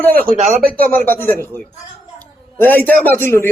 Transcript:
কই না, আলাল ভাই তো আমার বাতি জানে কই। এইটা মাতিল।